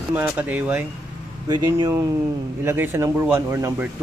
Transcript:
Mga ka-DIY, pwede nyong ilagay sa number 1 or number 2.